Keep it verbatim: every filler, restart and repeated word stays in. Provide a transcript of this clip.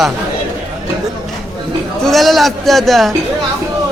तू काय लाजत आता?